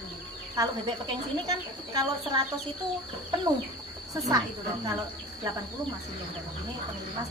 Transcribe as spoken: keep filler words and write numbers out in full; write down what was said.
Kalau bebek Peking sini kan kalau seratus itu penuh, sesak itu loh. Kalau delapan puluh masih longgar. Ini pengiriman.